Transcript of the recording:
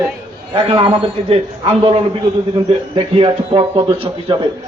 এখানে আমাদেরকে যে আন্দোলন বিগত দিনে দেখিয়ে আছে পথ প্রদর্শক হিসাবে।